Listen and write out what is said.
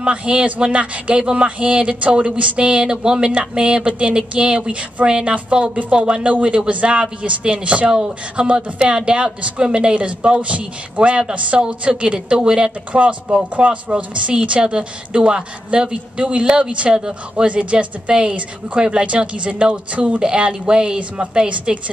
My hands when I gave her my hand and told her we stand, a woman not man, but then again we friend not foe. Before I knew it, it was obvious, then it showed. Her mother found out, discriminators both. She grabbed our soul, took it and threw it at the crossroads. We see each other. Do we love each other, or is it just a phase? We crave like junkies and no to the alleyways. My face stick to